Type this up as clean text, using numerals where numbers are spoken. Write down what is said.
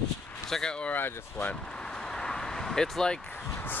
Check out where I just went. It's like